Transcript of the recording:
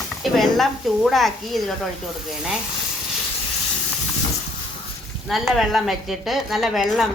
ഈ വെള്ളം ചൂടാക്കി ഇതിലോട്ട് ഒഴിച്ചു കൊടുക്കുകയാണേ. നല്ല വെള്ളം വെച്ചിട്ട് നല്ല വെള്ളം.